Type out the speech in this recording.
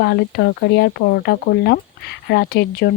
আলুর তরকারি আর পরোটা করলাম রাতের জন্য।